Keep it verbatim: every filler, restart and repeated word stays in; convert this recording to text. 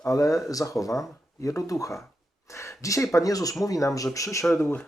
Ale zachowam jego ducha. Dzisiaj Pan Jezus mówi nam, że przyszedł.